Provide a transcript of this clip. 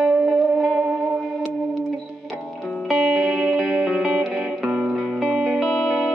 (no speech)